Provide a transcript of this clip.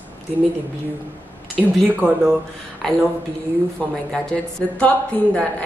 They made a blue color. I love blue for my gadgets. The third thing that